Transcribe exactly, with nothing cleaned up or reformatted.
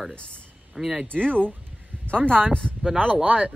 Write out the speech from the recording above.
Artists. I mean, I do sometimes, but not a lot.